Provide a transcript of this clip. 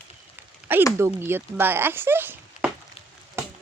Ay, dugyot ba? Ay,